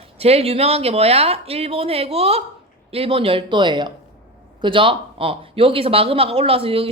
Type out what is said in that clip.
제일 유명한 게 뭐야? 일본 해구, 일본 열도예요. 그죠? 여기서 마그마가 올라와서 여기.